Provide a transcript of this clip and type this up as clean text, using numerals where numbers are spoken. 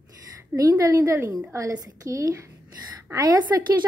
Linda, linda, linda. Olha essa aqui. Aí essa aqui já